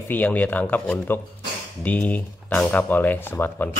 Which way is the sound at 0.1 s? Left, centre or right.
Left.